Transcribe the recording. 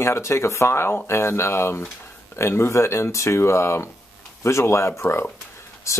How to take a file and move that into Visual LabPro.